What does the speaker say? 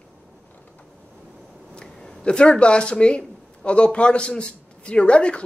The third blasphemy, although Protestants theoretically